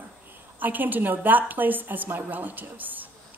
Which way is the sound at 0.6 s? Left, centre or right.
Right.